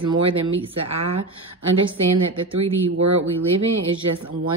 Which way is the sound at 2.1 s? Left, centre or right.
Right.